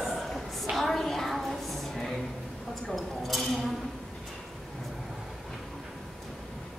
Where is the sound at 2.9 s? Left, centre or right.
Centre.